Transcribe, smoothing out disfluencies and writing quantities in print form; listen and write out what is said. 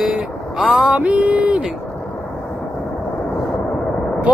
Ami ning.